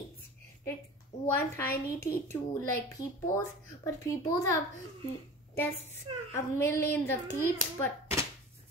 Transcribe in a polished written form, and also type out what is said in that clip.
There's one tiny teeth to like people's, but people's have millions of teeth, but.